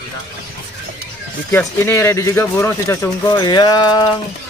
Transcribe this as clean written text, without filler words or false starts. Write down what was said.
Di kios ini ready juga burung cucak cungko yang